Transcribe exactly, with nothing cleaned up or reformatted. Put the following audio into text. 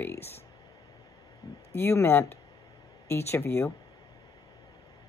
You meant each of you.